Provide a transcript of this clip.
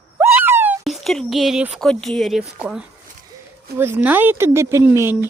Містер Деревко, деревко. Ви знаєте, де пельмені?